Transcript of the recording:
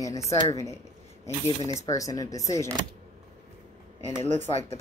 and serving it and giving this person a decision. And it looks like the